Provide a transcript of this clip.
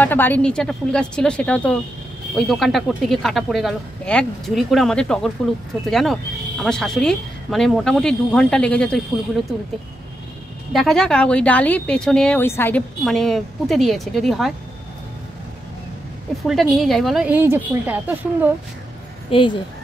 একটা বাড়ির নিচে একটা ফুল গাছ ছিল, সেটাও তো ওই দোকানটা করতে গিয়ে কাটা পড়ে গেল। এক ঝুড়ি করে আমাদের টগর ফুল হতো জানো, আমার শাশুড়ি মানে মোটামুটি 2 ঘন্টা লেগে যেত ওই ফুলগুলো তুলতে। দেখা যাক, আর ওই ডালই পেছনে ওই সাইডে মানে পুঁতে দিয়েছে, যদি হয় এই ফুলটা নিয়ে যাই বলো। এই যে ফুলটা এত সুন্দর, এই যে।